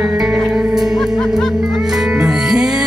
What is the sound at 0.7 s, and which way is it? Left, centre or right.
Music, centre.